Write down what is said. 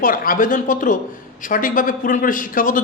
পর আবেদনপত্র সঠিকভাবে পূরণ করে শিক্ষাগত।